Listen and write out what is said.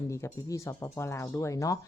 นดีกับพี่ๆสปปลาวด้วยเนาะ